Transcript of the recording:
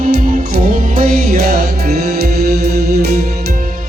คงไม่ยากเกิน